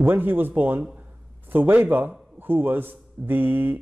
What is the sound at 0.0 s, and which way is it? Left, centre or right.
A man's voice, right.